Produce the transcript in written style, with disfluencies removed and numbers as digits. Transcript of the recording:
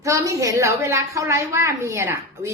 เธอไม่เห็นเหรอเวลาเขาไลฟ์ว่าเมียน่ะ